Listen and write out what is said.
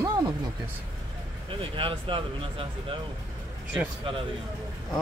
Uni knopkasi? Endi korislarni bu narsasida u. Shu. Chiqaradigan.